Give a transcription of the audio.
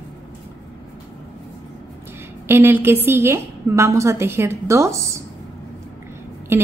En el que sigue vamos a tejer 2. En